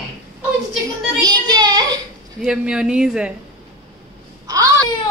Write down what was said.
ये क्या है? ये मेयोनीज है।